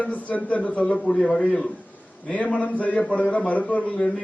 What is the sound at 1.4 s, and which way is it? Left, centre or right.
A man's voice, left.